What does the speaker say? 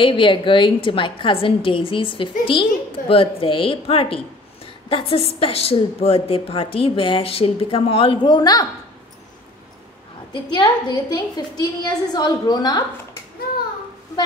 We are going to my cousin Daisy's 15th birthday party. That's a special birthday party where she'll become all grown up. Aditya, do you think 15 years is all grown up? No. But